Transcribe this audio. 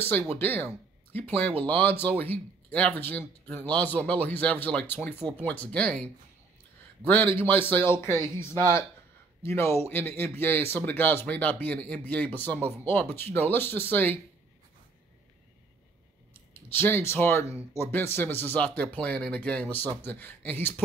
Say, well, damn, he playing with Lonzo and he averaging, Lonzo and Melo, he's averaging like 24 points a game. Granted, you might say, okay, he's not, you know, in the NBA. Some of the guys may not be in the NBA, but some of them are. But, you know, let's just say James Harden or Ben Simmons is out there playing in a game or something, and he's